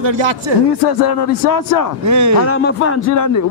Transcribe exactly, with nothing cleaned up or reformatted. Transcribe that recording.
Mu Isezerano Rishyashya hari amavanjiri ane.